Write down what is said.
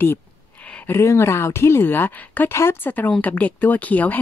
ๆ เรื่องราวที่เหลือก็แทบจะตรงกับเด็กตัวเขียวแห่ง